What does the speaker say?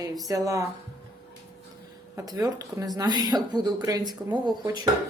Взяла отвертку, не знаю, як буде українською мовою, хочу.